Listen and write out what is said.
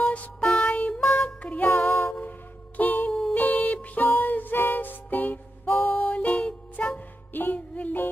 Πάει μακριά κι είναι η πιο ζεστή φωλίτσα η.